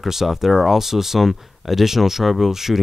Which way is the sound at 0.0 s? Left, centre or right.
Centre.